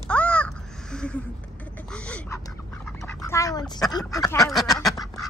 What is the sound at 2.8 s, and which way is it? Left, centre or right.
Duck, centre.